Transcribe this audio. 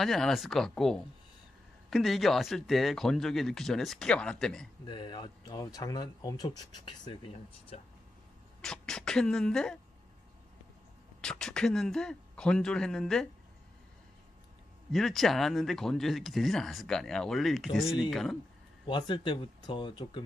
하진 않았을 것 같고. 근데 이게 왔을 때 건조기에 넣기 전에 습기가 많았다며. 네, 장난 엄청 축축했어요, 그냥 진짜. 축축했는데 건조를 했는데 이렇지 않았는데 건조해서 이렇게 되진 않았을 거 아니야. 원래 이렇게 저희 됐으니까는. 왔을 때부터 조금.